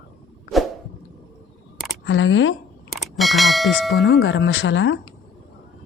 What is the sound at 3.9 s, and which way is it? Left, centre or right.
Speech, left.